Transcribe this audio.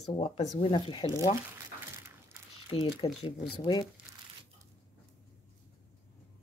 زواقه زوينة في الحلوة، الشكل كتجيبو زوين.